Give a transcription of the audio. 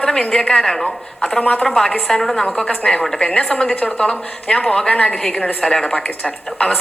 ഇന്ത്യക്കാരാണോ അത്രമാത്രം പാകിസ്ഥാനോട് നമുക്കൊക്കെ സ്നേഹമുണ്ട്. അപ്പൊ എന്നെ സംബന്ധിച്ചിടത്തോളം ഞാൻ പോകാൻ ആഗ്രഹിക്കുന്ന ഒരു സ്ഥലമാണ് പാകിസ്ഥാൻ.